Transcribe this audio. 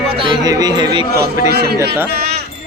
మరి heavy heavy competition జత.